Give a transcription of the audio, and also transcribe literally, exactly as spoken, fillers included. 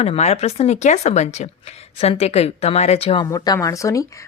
અને મારા પ્રશ્નને ક્યાં સંબંધ છે? સંતે કહ્યું, તમારા જેવા મોટા માણસોની.